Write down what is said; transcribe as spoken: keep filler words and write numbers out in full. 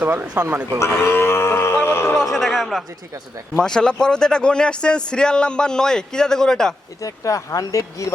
পারবে, সম্মানই করবো। পরবর্তী আজকে দেখাই আমরা। জি ঠিক আছে, দেখ। মাশাআল্লাহ, পরবর্তী এটা গরু নিয়ে আসছেন সিরিয়াল নাম্বার নয়, কি জাতের গরু এটা? এটা একটা হান্ড্রেড গির।